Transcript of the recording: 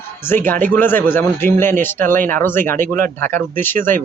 যে গাড়িগুলো যাইবো, যেমন Dreamland, star line, আরও যে গাড়িগুলো ঢাকার উদ্দেশ্যে যাইব।